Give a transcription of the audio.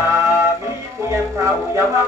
มีเพียงเท่าอย่าวัง